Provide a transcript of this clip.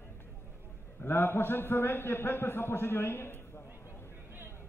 La prochaine femelle qui est prête peut se rapprocher du ring.